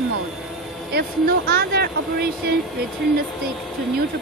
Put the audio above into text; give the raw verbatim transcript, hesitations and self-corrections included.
Mode. If no other operation, return the stick to neutral.